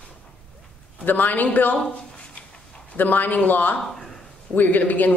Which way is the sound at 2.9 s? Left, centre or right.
Left.